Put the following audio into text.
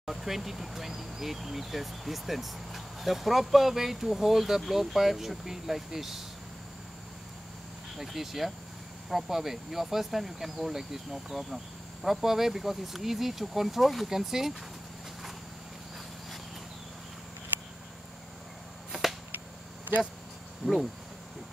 20 to 28 meters distance. The proper way to hold the blowpipe should be like this. Like this, yeah? Proper way. Your first time you can hold like this, no problem. Proper way because it's easy to control. You can see. Just blow.